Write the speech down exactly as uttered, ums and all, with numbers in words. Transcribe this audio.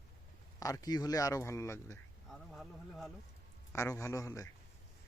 আর কি হলে আরো ভালো লাগবে? আরো ভালো হলে ভালো। আরো ভালো হলে।